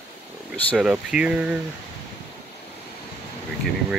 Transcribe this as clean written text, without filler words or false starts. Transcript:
We're set up here. We're getting ready.